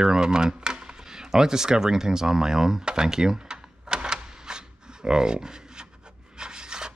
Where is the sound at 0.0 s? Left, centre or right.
Right.